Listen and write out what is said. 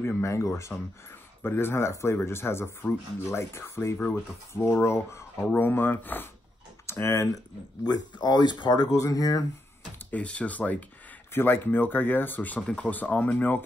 Maybe a mango or something, but it doesn't have that flavor. It just has a fruit-like flavor with the floral aroma. And with all these particles in here, it's just like, if you like milk, I guess, or something close to almond milk.